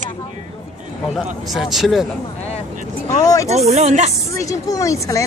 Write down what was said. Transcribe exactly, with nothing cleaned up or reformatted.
好了，晒起来了。哦， 어, 올라온다. 水已经部分出来。